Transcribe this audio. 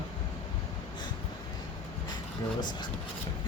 व्यवस्थित.